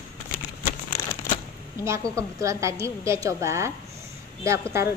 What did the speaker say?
Ini aku kebetulan tadi udah coba, udah aku taruh.